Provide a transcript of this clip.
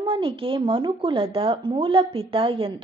ಬ್ರಹ್ಮನಿಗೆ ಮನುಕುಲದ ಮೂಲಪಿತ ಎಂದು.